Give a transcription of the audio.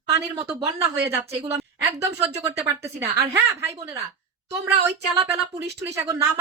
পানির মতো বন্যা হয়ে যাচ্ছে। এগুলো আমি একদম সহ্য করতে পারতেছি না। আর হ্যাঁ ভাই বোনেরা, তোমরা ওই চেলাপেলা পুলিশ টুলিশ এখন না।